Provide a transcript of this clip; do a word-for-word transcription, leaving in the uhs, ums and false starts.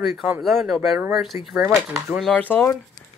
Comment below. No bad remarks. Thank you very much. This is Jordan Lars Sullivan.